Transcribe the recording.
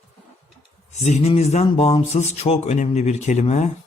Zihnimizden bağımsız çok önemli bir kelime.